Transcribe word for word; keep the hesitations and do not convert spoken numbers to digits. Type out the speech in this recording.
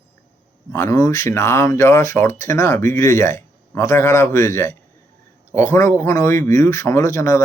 মানুষ নাম যশ অর্থে না বিগড়ে যায়, মাথা খারাপ হয়ে যায়। কখনো কখনো ওই বিরূপ সমালোচনা।